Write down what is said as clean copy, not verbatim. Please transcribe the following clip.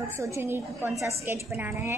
सोचेंगे कि कौन सा स्केच बनाना है।